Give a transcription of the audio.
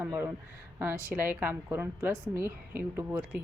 सांभाळून, शिलाई काम करून, प्लस मी यूट्यूबवरती.